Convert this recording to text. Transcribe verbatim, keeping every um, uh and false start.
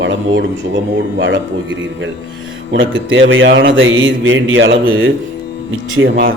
வளமோடும் சுகமோடும் வாழப்போகிறீர்கள். உனக்கு தேவையானதை வேண்டிய அளவு நிச்சயமாக.